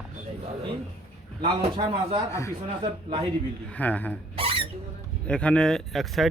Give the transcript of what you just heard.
লালন শাহ মাজার, আর পিছনে আছে লাহিড়ী বিল্ডিং। হ্যাঁ হ্যাঁ, এখানে এক সাইড।